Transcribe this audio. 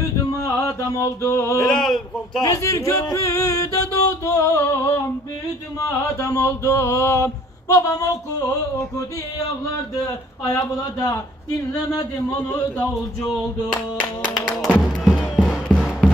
Büyüdüm adam oldum. Helal komutan. Vezirköprü'de doğdum, büyüdüm adam oldum. Babam oku oku diye ağlardı, ayabula da dinlemedim onu davulcu oldum.